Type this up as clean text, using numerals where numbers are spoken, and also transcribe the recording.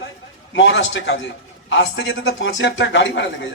মহারাষ্ট্রে কাজে। আসতে যেতে তো 5,000 টাকা গাড়ি ভাড়া লেগে যায়।